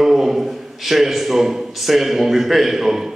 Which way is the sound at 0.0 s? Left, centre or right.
Centre.